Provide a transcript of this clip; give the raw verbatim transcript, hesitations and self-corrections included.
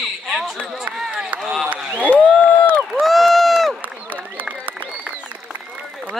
And Troop two thirty-five. Woo! Woo!